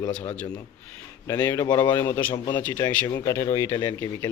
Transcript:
ছাড়ার জন্য। ডাইনিং টেবিলটা বরাবরের মতো সম্পূর্ণ চিটাগং সেগুন কাঠের ও ইটালিয়ান কেমিক্যাল।